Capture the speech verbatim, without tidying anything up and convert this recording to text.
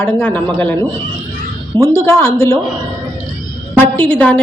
గాఢంగా నమ్మగలను. ముందుగా అందులో పట్టి విధానం.